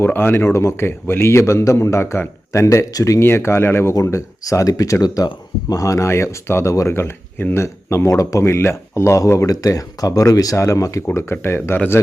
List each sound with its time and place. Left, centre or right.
0.0 s speech: left